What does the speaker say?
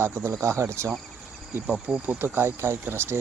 தாக்குதலுக்காக அடித்தோம். இப்போ பூ பூத்து காய் காய்க்கிற ஸ்டேஜ்.